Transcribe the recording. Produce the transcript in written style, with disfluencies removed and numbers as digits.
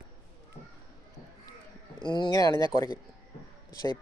ഇങ്ങനെയാണ് ഞാൻ കുറയ്ക്കും. പക്ഷേ.